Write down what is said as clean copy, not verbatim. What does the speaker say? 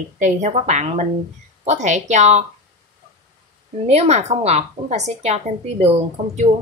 Tùy theo các bạn, mình có thể cho, nếu mà không ngọt chúng ta sẽ cho thêm tí đường, không chua.